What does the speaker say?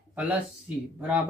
Plus सी बराबर।